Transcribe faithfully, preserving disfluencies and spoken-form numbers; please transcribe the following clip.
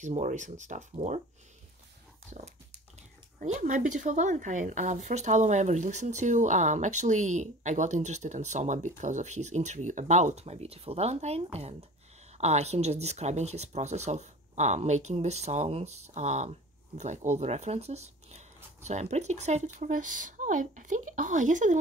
His more recent stuff more. So, and yeah, My Beautiful Valentine, uh, the first album I ever listened to. Um, actually, I got interested in Soma because of his interview about My Beautiful Valentine and uh, him just describing his process of uh, making the songs, um, with like all the references. So I'm pretty excited for this. Oh, I, I think, oh, I guess I didn't.